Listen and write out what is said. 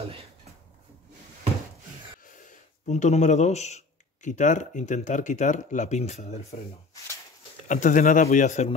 Vale. Punto número 2, intentar quitar la pinza del freno. Antes de nada voy a hacer una